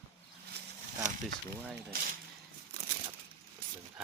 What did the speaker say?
ทางสวยๆเลยครับเบิ่งท